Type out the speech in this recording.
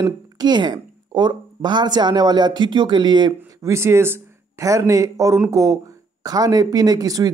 किए हैं और बाहर से आने वाले अतिथियों के लिए विशेष ठहरने और उनको खाने पीने की सुविधा।